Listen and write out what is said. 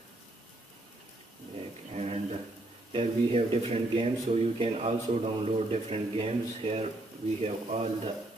Back, and here we have different games, so you can also download different games. Here we have all the